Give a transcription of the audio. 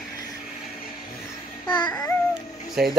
Say.